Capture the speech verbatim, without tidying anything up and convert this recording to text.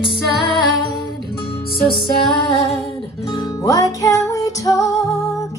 Sad, so sad. Why can't we talk?